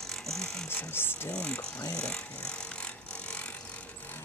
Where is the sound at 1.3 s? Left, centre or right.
Centre.